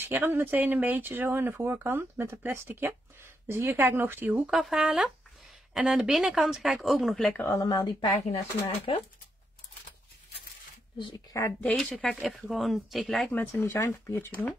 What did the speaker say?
Schermt meteen een beetje zo aan de voorkant met dat plasticje. Dus hier ga ik nog die hoek afhalen. En aan de binnenkant ga ik ook nog lekker allemaal die pagina's maken. Dus deze ga ik even gewoon tegelijk met een designpapiertje doen.